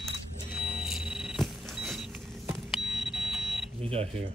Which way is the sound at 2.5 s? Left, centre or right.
Centre.